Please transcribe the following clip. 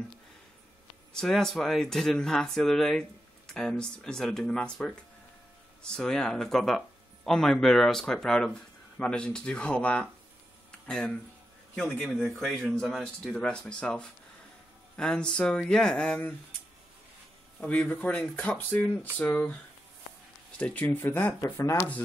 So yeah, that's what I did in maths the other day, instead of doing the maths work. So yeah, I've got that on my mirror. I was quite proud of managing to do all that. He only gave me the equations, I managed to do the rest myself. And so yeah, I'll be recording Cup soon, so stay tuned for that. But for now, this is